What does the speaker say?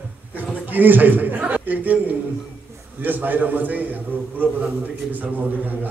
त्यसमा त केही नै छैन। एक दिन यस बाहिर म चाहिँ हाम्रो पूर्व प्रधानमन्त्री केपी शर्मा ओली कहाँ।